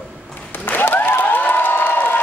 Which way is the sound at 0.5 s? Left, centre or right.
Left.